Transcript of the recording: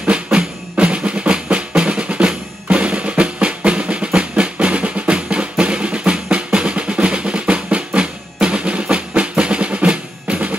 (no speech)